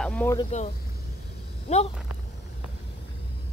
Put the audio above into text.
More to go. No.